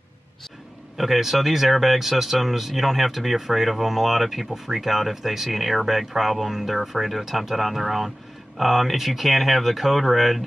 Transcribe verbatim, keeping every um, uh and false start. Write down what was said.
Okay, so these airbag systems, you don't have to be afraid of them. A lot of people freak out if they see an airbag problem. They're afraid to attempt it on their own. Um, if you can't have the code red,